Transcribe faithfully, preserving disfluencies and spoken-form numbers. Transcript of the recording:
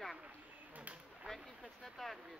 Gegangen. Wäre ich jetzt nicht da gewesen.